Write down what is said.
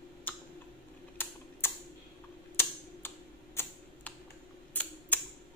(no speech)